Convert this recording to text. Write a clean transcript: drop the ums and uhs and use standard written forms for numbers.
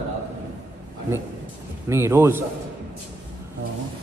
नहीं, नहीं रोज।